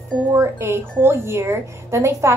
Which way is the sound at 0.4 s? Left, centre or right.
Right.